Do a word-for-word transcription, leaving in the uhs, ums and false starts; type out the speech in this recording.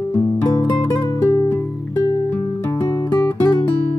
(no speech)